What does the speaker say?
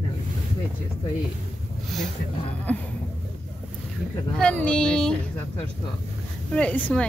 Cveće stoji 10 dana. Nikada Honey. Odnesem, zato što Where is my